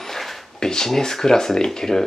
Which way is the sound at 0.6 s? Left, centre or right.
Centre.